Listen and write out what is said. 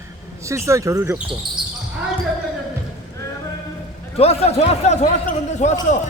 실수할 겨를이 없어. 좋았어, 좋았어, 좋았어. 근데 좋았어.